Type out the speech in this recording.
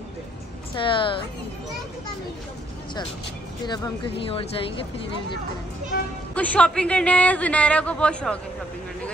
चलो फिर अब हम कहीं और जाएंगे, फिर इन्हें विजिट करेंगे। कुछ शॉपिंग करने आए हैं, जुनैरा को बहुत शौक है शॉपिंग करने का।